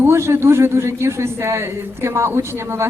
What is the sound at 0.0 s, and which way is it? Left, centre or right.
A man's voice, right.